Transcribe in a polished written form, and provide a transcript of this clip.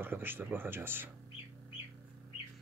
Arkadaşlar, bakacağız.